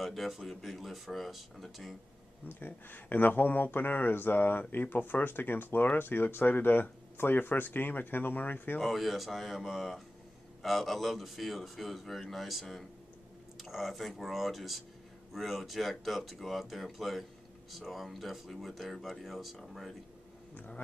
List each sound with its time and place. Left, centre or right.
0.0 s a man's voice: centre
2.4 s speech: left
8.7 s a man's voice: centre
20.5 s speech: left